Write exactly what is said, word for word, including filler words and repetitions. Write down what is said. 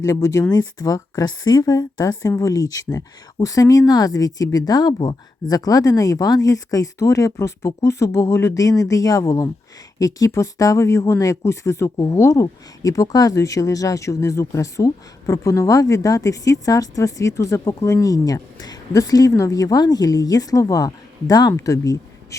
Для будівництва красиве та символічне. У самій назві Тібідабо закладена євангельська історія про спокусу боголюдини дияволом, який поставив його на якусь високу гору і, показуючи лежачу внизу красу, пропонував віддати всі царства світу за поклоніння. Дослівно в Євангелії є слова «дам тобі»,